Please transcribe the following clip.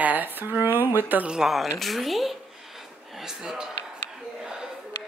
Bathroom with the laundry. There's it.